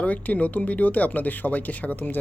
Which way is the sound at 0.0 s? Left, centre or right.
Left.